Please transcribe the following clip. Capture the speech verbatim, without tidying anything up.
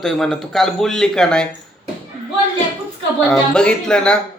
म्हणा, तू काल बोलली का नाही? बोलल्या कुचका बोलल्या. बघितलं ना.